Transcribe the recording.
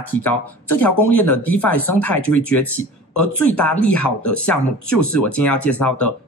提高，这条公链的 DeFi 生态就会崛起。而最大利好的项目就是我今天要介绍的。